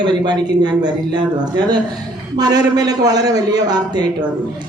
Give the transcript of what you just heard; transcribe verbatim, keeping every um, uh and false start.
പരിപാടിക്ക് ഞാൻ വരില്ല എന്ന് പറഞ്ഞു. അത് മനോരമയിലൊക്കെ വളരെ വലിയ വാർത്തയായിട്ട് വന്നു.